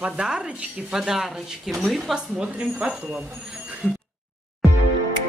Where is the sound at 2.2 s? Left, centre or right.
Centre.